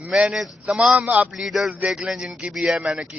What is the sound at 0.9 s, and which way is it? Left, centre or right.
Speech, right.